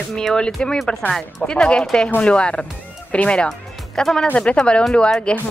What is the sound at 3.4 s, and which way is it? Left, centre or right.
Speech, centre.